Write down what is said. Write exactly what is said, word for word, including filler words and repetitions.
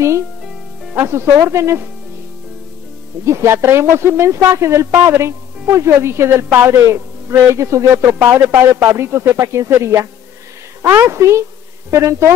Sí, a sus órdenes. Dice, traemos un mensaje del padre. Pues yo dije del padre Reyes o de otro padre, padre Pablito, sepa quién sería. Ah, sí, pero entonces...